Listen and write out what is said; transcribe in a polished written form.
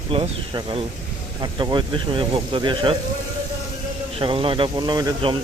Plus সকাল 8টা 35 মিনিটে বোগদাদিয়া 7, সকাল 9টা 15 মিনিটে।